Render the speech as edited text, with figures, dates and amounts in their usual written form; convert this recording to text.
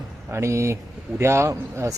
आणि उद्या.